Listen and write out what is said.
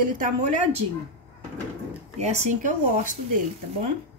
Ele tá molhadinho. É assim que eu gosto dele, tá bom?